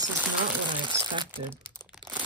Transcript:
This is not what I expected.